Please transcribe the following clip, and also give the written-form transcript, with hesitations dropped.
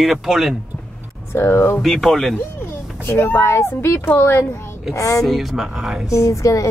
Need a pollen. So bee pollen. We're going to buy some bee pollen. It saves my eyes. He's going to